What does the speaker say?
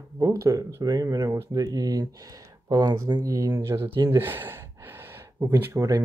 Болды. Содан кейін міне осындай ИИН, балаңыздың ИИН жазады. Енді өкінішке орай.